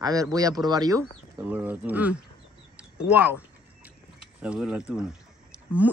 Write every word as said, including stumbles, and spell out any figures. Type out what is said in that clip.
A ver, voy a probar yo. Sabor a la tuna. Mm. Wow. Sabor a la tuna.